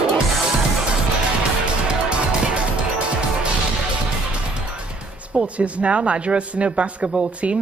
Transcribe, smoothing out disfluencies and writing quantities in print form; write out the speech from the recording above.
Sports is now. Nigeria's senior basketball team,